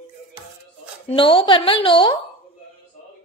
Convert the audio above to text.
No Parmal, no.